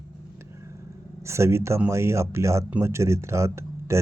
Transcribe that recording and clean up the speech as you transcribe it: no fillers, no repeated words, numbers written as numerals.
सवितामाई आपल्या आत्मचरित्रात.